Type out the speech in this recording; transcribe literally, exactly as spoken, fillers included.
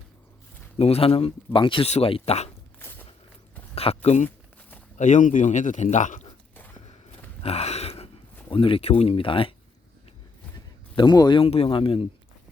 농사는 망칠 수가 있다. 가끔 어영부영해도 된다. 아, 오늘의 교훈입니다. 너무 어영부영하면.